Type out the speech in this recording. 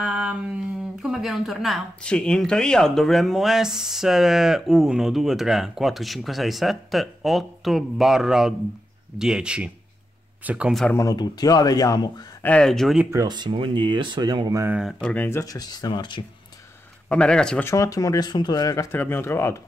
Come avviene un torneo. Sì, in teoria dovremmo essere 1, 2, 3, 4, 5, 6, 7, 8 barra 10. Se confermano tutti. Ora vediamo. È giovedì prossimo, quindi adesso vediamo come organizzarci e sistemarci. Vabbè ragazzi, facciamo un attimo un riassunto delle carte che abbiamo trovato.